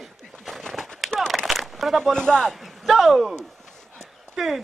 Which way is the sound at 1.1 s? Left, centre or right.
Left.